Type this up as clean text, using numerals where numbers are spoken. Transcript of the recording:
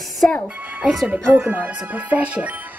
Myself, I study Pokemon as a profession.